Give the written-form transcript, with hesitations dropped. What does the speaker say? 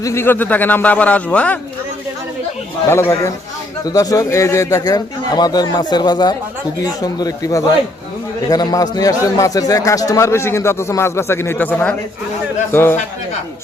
বিক্রি করতে থাকেন, আমরা আবার আসবো। হ্যাঁ, ভালো থাকেন। তো দর্শক, এই যে দেখেন আমাদের মাছের বাজার, খুবই সুন্দর একটি বাজার। এখানে মাছ নিয়ে আসছে, মাছের চেয়ে কাস্টমার বেশি, কিন্তু অথচ মাছ বেচা কিনে হইতেছে না। তো।